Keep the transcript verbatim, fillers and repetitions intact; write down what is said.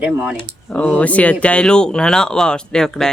ได้หมอนี่ โอ้เสียใจลูกนะเนาะเว้าเดียวก็ได้